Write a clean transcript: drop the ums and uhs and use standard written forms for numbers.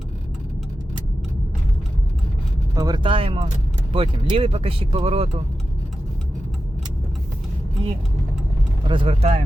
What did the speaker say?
Повертаємо, потім лівий показчик повороту і розвертаємо.